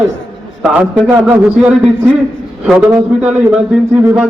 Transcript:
তা আজ থেকে আমরা হুঁশিয়ারি দিচ্ছি, সদর হসপিটালে ইমার্জেন্সি বিভাগ।